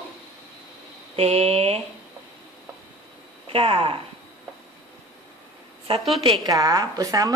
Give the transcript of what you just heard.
Teka. 1 teka bersama.